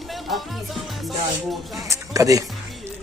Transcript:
Aqui, da Cadê?